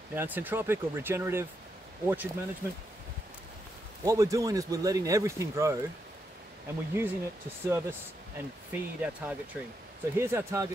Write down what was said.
Now in syntropic or regenerative orchard management, what we're doing is we're letting everything grow and we're using it to service and feed our target tree. So here's our target